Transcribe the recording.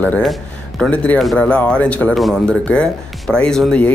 Colour. 23 அல்ட்ராவில் orange colour ஒன்று வந்திருக்கு. Price வந்து